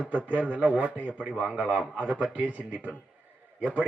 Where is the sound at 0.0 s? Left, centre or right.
Right.